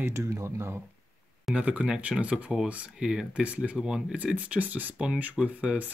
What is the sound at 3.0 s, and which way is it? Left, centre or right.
Speech, centre.